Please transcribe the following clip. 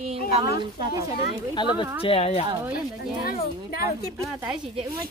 Alo bật che à. Tại chị.